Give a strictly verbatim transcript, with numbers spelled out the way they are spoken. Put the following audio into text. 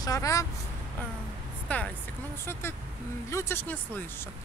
Жара. Стасик, ну что ты, люди ж не слышат.